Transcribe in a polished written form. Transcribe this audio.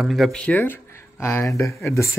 Coming up here, and at the